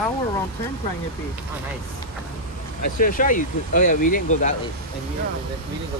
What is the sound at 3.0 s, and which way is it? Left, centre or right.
Speech, left.